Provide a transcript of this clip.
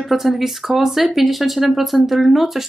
Wiskozy, 57% lnu, coś